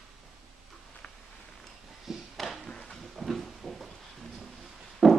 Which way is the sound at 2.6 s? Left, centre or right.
Centre.